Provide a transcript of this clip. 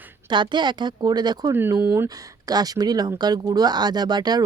তাতে এক এক করে দেখো নুন, কাশ্মীরি লঙ্কার গুঁড়ো, আদা বাটা,